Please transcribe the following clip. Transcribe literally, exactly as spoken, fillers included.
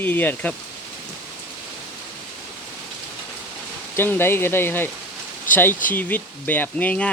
เรียสครับ จั่งใดก็ได้ให้ใช้ชีวิตแบบง่ายๆ